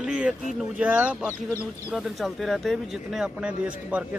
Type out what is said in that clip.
एक ही न्यूज है, बाकी तो न्यूज पूरा दिन चलते रहते हैं भी जितने अपने देश भर के।